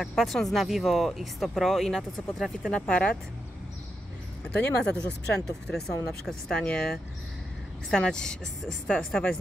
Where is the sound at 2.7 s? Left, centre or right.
Centre.